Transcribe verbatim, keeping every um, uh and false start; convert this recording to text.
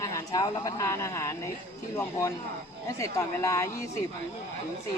อาหารเช้ารับประทานอาหารในที่รวมพลให้เสร็จก่อนเวลา ยี่สิบถึง